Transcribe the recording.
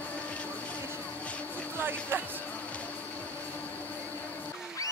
Uçtular gittiler.